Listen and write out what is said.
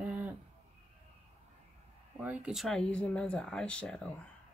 Or you could try using them as an eyeshadow.